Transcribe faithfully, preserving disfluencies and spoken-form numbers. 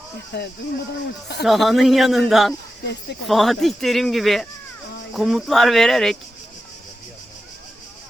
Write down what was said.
Sahanın yanından Fatih Terim gibi komutlar vererek.